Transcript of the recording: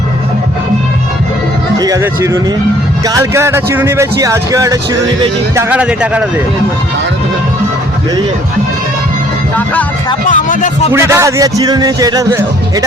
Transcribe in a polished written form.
ঠিক আছে, চিরুনি। কালকে একটা চিরুনি পেয়েছি, আজকেও একটা চিরুনি পেয়েছি। টাকাটা দে, টাকাটা দে। বেরিয়ে। টাকা খেপা আমাদের সব। 20 টাকা দিয়ে চিরুনি নিয়েছে। এটা।